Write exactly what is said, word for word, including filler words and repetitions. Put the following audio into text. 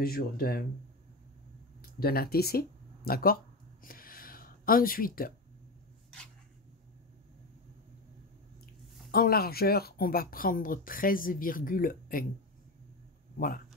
Mesure d'un d'un A T C, d'accord? Ensuite, en largeur, on va prendre treize virgule un. Voilà.